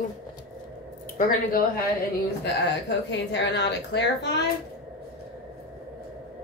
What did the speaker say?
We're going to go ahead and use the Cocaine Tarot now to clarify.